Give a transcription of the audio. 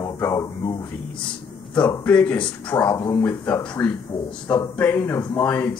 About movies. The biggest problem with the prequels, the bane of my